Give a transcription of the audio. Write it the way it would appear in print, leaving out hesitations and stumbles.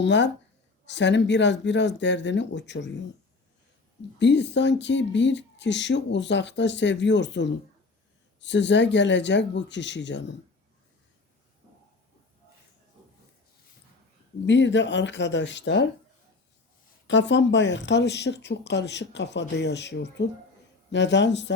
Bunlar senin biraz biraz derdini uçuruyor. Bir sanki bir kişi uzakta seviyorsun. Size gelecek bu kişi canım. Bir de arkadaşlar kafam baya karışık, çok karışık kafada yaşıyorsun. Nedense.